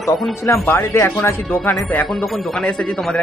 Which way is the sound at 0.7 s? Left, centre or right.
Left.